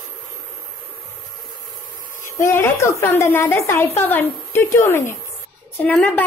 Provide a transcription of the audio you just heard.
We let it cook from the another side for 1 to 2 minutes. So now my